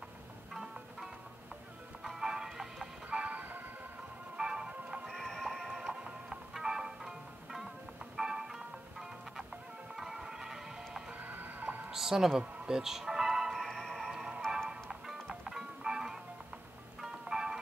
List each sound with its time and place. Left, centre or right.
2.0 s music: centre
3.1 s music: right
4.4 s music: centre
5.0 s music: centre
6.5 s music: centre
9.9 s music: centre
11.1 s music: right
11.9 s speech: centre
12.6 s music: centre
13.5 s music: centre
15.0 s music: centre